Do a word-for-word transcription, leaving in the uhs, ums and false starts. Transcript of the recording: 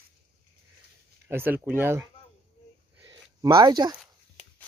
Ahí está el cuñado. Maya.